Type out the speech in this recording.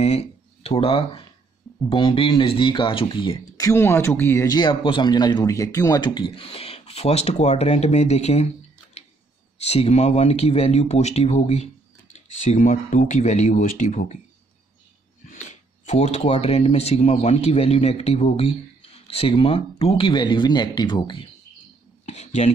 थोड़ा बाउंड्री नज़दीक आ चुकी है। क्यों आ चुकी है ये आपको समझना ज़रूरी है, क्यों आ चुकी है। फर्स्ट क्वाड्रेंट में देखें सिग्मा 1 की वैल्यू पॉजिटिव होगी, सिग्मा 2 की वैल्यू पॉजिटिव होगी। फोर्थ क्वाड्रेंट में सिग्मा 1 की वैल्यू नेगेटिव होगी, सिग्मा 2 की वैल्यू भी नेगेटिव होगी। यानी।